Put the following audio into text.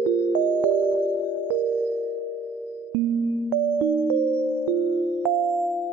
(no speech)